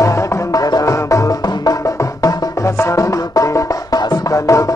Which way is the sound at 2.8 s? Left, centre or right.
Left.